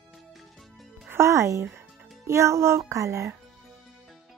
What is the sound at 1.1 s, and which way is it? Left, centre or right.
A child's voice, right.